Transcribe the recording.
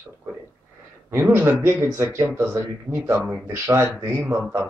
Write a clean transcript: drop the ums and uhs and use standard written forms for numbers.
От курения. Не нужно бегать за кем-то, за людьми там и дышать дымом, там.